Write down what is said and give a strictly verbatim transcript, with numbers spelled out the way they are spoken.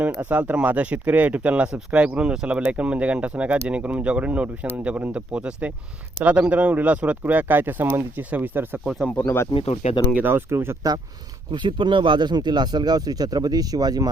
नवीन असाल तर माझा शेतकरी या यूट्यूब चॅनलला सबस्क्राईब करून दुसरा बेल आयकन म्हणजे घंटा नका, जेणेकरून तुमच्याकडून नोटिफिकेशन तुमच्यापर्यंत पोहोचते. चला तर मित्रांनो, व्हिडिओला सुरुवात करूया. काय त्या संबंधीची सविस्तर सखोल संपूर्ण बातमी थोडक्यात जाणून घेत आहोत. करू शकता. कृषी उत्पन्न बाजार समिती लासलगाव, श्री छत्रपती शिवाजी.